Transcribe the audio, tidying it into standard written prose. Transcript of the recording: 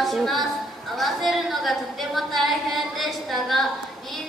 します。合わせるのがとても大変でしたが、みん